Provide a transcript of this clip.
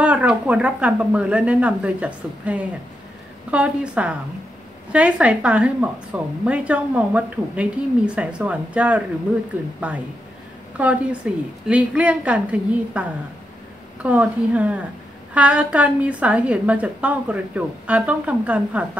เราควรรับการประเมินและแนะนำโดยจักษุแพทย์ ข้อที่ 3 ใช้สายตาให้เหมาะสม ไม่จ้องมองวัตถุในที่มีแสงสว่างจ้าหรือมืดเกินไป ข้อที่ 4 หลีกเลี่ยงการขยี้ตา ข้อที่ 5 หากอาการมีสาเหตุมาจากต้อกระจก อาจต้องทำการผ่าตัด